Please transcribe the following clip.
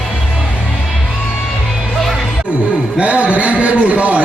လာရောက်သတင်းပေးပို့တော့။